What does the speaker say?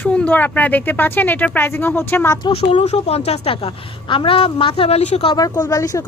সুন্দর, আপনারা দেখতে পাচ্ছেন। এটার প্রাইসিংও হচ্ছে মাত্র 1650 টাকা। আমরা মাথার বালিশের কভার, কোল বালিশের।